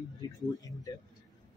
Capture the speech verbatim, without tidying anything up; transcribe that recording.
Did go in depth.